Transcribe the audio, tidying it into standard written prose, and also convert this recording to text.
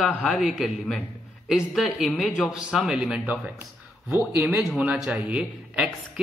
हर एक element is the image of some element of x, वो image होना चाहिए x के।